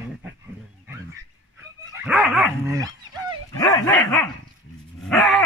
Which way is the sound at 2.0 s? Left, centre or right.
Centre.